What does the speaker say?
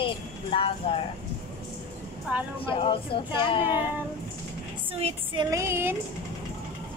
Vlogger. She Follow my also YouTube channel. Sweet Celine.